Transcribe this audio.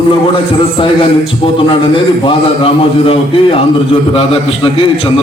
కూడా చిరస్థాయిగా నిలిచిపోతున్నాడు అనేది బాధ రామోజీరావుకి, ఆంధ్రజ్యోతి రాధాకృష్ణకి, చంద్ర.